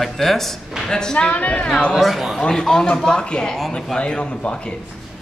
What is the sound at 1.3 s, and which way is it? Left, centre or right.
Speech, left.